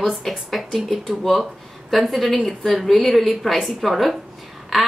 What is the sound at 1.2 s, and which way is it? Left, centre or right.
A woman's voice, centre.